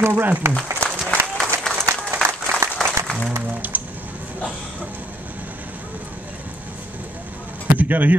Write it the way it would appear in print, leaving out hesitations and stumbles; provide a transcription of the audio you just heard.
Wrestling. All right. If you got to hear.